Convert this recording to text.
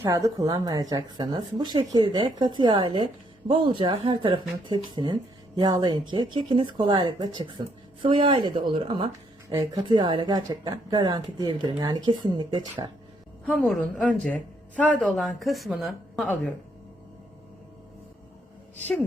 Kağıdı kullanmayacaksanız bu şekilde katı yağ ile bolca her tarafını tepsinin yağlayın ki kekiniz kolaylıkla çıksın. Sıvı yağ ile de olur ama katı yağ ile gerçekten garanti diyebilirim. Yani kesinlikle çıkar. Hamurun önce sade olan kısmını alıyorum. Şimdi